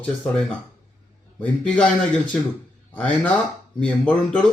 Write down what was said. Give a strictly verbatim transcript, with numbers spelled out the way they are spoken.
చేస్తాడు. ఆయన ఎంపీగా ఆయన గెలిచిండు. ఆయన మీ ఎంబడి ఉంటాడు.